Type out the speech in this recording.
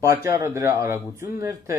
Պատճառը դրա արագությունն էր, թե։